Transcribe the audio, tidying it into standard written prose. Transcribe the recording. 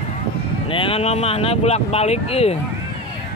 Neangan mamahna bolak-balik ieu.